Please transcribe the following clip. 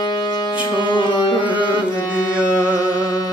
छोड़ दिया।